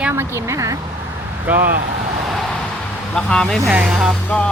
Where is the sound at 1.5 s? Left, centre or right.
Right.